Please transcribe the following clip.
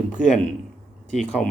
เพื่อนๆที่เข้า